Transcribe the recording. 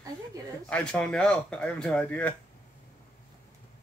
I think it is. I don't know. I have no idea.